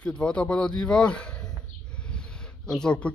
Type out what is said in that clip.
Geht weiter bei der Diva. Ansaugbrücke.